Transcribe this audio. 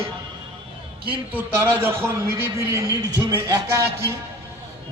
কিন্তু তারা যখন নিরিবিলি নির্ঝুমে একা একই।